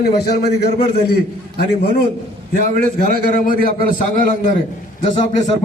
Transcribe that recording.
मशालमध्ये गडबड झाली आणि म्हणून यावेळेस घराघरामध्ये आपल्याला सांगावं लागणार आहे. जसं आपले सरपंच.